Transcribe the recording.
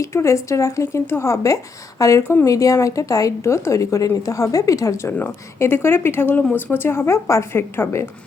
একটু রেস্টে রাখলে কিন্তু হবে। আর এরকম মিডিয়াম একটা টাইট do তৈরি করে নিতে হবে পিঠার জন্য। এতে করে পিঠাগুলো মুচমুচে হবে, পারফেক্ট হবে।